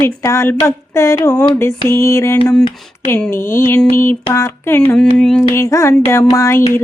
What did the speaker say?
விட்டால் பக்தரோடு சேரணும். எண்ணி எண்ணி பார்க்கணும் ஏகாந்தமாயிரு.